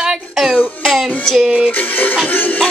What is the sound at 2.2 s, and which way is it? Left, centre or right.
Music, left.